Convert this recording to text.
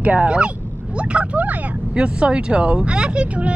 Girl. Wait, look how tall I am. You're so tall. I'm actually taller.